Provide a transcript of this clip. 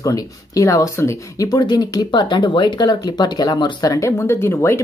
ఇలా వస్తుంది. ఇప్పుడు దీన్ని క్లిప్ ఆర్ట్ అంటే white colour clip ఆర్ట్కి ఎలా మారుస్తారంటే ముందు దీన్ని వైట్